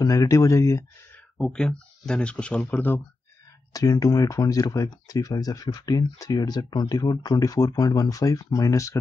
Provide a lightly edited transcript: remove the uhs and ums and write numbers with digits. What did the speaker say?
तो नेगेटिव हो जाएगी। ओके, then इसको सॉल्व कर दो, 3 into 8.05, 3 5 15, 3 8 24, 24.15 minus कर।